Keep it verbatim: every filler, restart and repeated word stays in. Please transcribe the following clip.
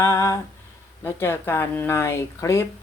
แล้วเจอกันในคลิป